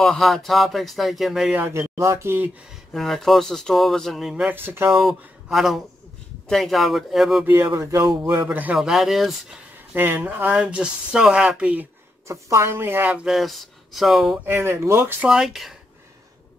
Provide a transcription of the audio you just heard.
Hot Topics thinking maybe I'll get lucky, and the closest store was in New Mexico. I don't think I would ever be able to go wherever the hell that is. And I'm just so happy to finally have this. So, and it looks like